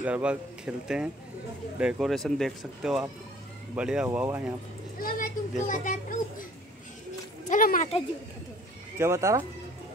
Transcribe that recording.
गरबा खेलते हैं। डेकोरेशन देख सकते हो आप, बढ़िया हुआ हुआ है यहाँ पर। चलो मैं तुमको बताता हूँ। चलो माता जी बताता हूँ। क्या बता रहा?